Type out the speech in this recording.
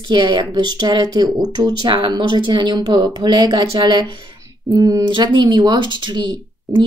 Jakby szczere te uczucia, możecie na nią polegać, ale żadnej miłości, czyli